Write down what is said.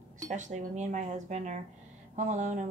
Especially when me and my husband are home alone and